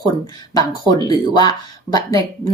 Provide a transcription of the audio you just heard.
คนบางคนหรือว่าใน